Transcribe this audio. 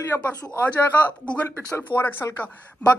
या परसों आ जाएगा Google pixel 4 XL का। बाकी।